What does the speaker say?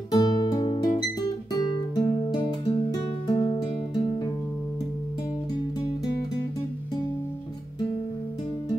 (no speech)